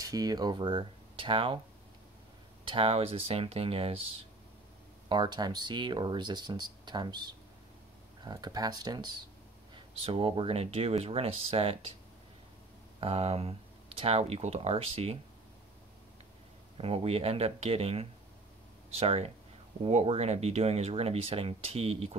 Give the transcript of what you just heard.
T over tau. Tau is the same thing as R times C, or resistance times capacitance. So what we're going to do is we're going to set tau equal to RC, and what we end up getting, sorry, what we're going to be doing is we're going to be setting T equal